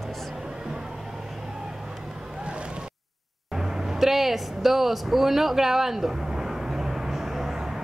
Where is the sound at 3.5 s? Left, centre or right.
Centre.